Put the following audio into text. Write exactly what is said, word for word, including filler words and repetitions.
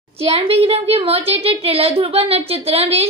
चियान विक्रम के most trailer ध्रुव नक्षत्र।